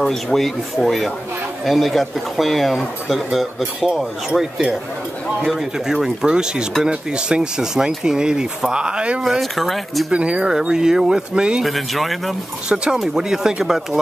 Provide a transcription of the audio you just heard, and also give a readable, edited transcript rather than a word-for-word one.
Is waiting for you. And they got the clam, the claws right there. Here interviewing Bruce. He's been at these things since 1985. That's correct. You've been here every year with me. Been enjoying them. So tell me, what do you think about the